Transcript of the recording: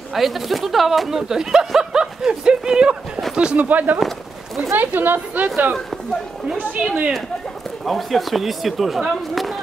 А это все туда, вовнутрь. Все вперед. Слушай, ну давай. Вы знаете, у нас это, мужчины. А у всех все нести тоже. Там, ну,